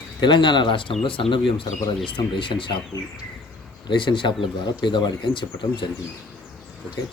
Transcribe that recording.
తెలంగాణ రాష్ట్రంలో సన్నబియ్యం సరఫరా చేస్తాం రేషన్ షాపుల ద్వారా పేదవాడికి అని చెప్పడం జరిగింది. ఓకే.